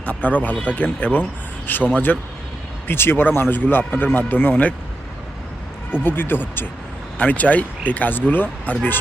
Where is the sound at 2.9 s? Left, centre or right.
Left.